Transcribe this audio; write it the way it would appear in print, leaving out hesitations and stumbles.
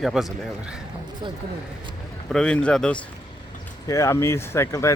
या बाजूला या बरं. प्रवीण जाधव हे आम्ही सायकल राईड.